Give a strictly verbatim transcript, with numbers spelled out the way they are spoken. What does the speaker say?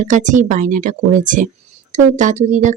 কাছেই বায়নাটা করেছে। তো দাদু দিদা।